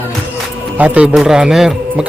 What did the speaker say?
Ah, table runner.